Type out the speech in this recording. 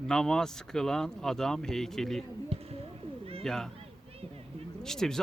Namaz kılan adam heykeli. Ya işte bize.